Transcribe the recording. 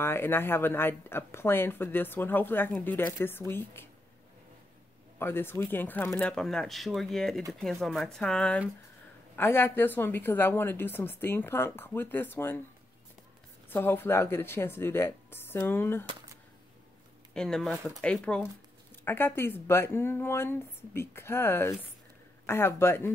And I have a plan for this one. Hopefully I can do that this week or this weekend coming up. I'm not sure yet. It depends on my time. I got this one because I want to do some steampunk with this one. So hopefully I'll get a chance to do that soon in the month of April. I got these button ones because I have buttons.